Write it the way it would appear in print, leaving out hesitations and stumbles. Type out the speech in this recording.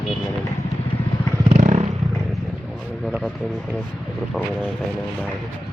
Na rin. Naglalakad tayo dito guys. Siyempre pauwi na tayo ng bahay.